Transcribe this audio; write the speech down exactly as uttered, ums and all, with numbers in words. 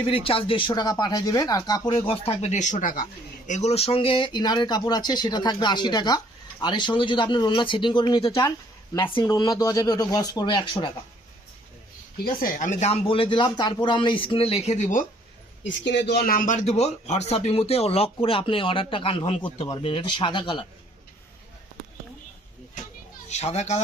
Delivery charge দেড়শো টাকা পাঠিয়ে দেবেন। আর কাপড়ের গজ থাকবে দেড়শো টাকা। এগুলোর সঙ্গে ইনারের কাপড় আছে, সেটা থাকবে আশি টাকা। আর এর সঙ্গে যদি আপনি রন্না সেটিং করে নিতে চান, ম্যাচিং রন্না দেওয়া যাবে, ওটা গজ পড়বে একশো টাকা। ঠিক আছে, আমি দাম বলে দিলাম। তারপর আমরা স্ক্রিনে লিখে দিব, স্ক্রিনে দেওয়া নাম্বার দিব, হোয়াটসঅ্যাপ ইমোতে ও লক করে আপনি অর্ডারটা কনফার্ম করতে পারবেন। এটা সাদা কালার, সাদা কালার।